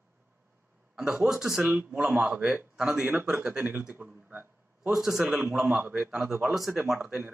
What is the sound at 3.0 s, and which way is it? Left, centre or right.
Speech, right.